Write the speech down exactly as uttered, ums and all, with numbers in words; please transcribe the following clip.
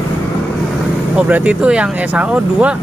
Oh, berarti itu yang S H O dua.